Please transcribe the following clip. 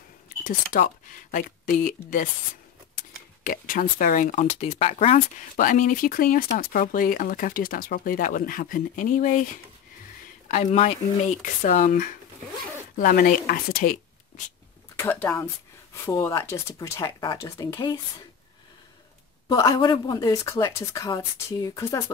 to stop like this get transferring onto these backgrounds. But I mean, if you clean your stamps properly and look after your stamps properly, that wouldn't happen anyway. I might make some laminate acetate cut downs for that just to protect that, just in case. But I wouldn't want those collector's cards to, because that's what